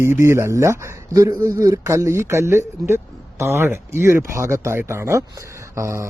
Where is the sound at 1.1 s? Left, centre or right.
Right.